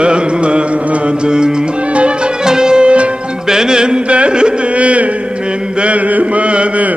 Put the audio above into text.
Anladın. Benim derdimin dermanı.